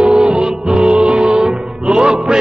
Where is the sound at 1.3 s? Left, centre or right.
Centre.